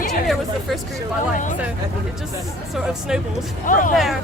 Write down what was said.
Junior was the first group I liked, so it just sort of snowballed from there.